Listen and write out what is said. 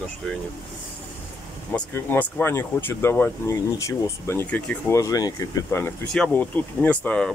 Что ее нет. Москва не хочет давать ничего сюда, никаких вложений капитальных. То есть я бы вот тут место